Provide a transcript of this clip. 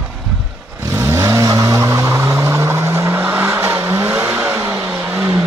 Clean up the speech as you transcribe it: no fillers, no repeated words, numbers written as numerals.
(no speech)